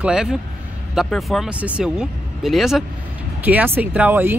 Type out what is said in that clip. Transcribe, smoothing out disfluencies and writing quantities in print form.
Clevio, da Performance CCU, beleza? Que é a central aí.